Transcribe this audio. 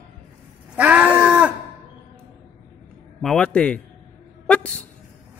Mawate. Uts.